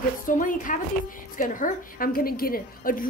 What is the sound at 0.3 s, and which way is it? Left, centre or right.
A woman's voice, left.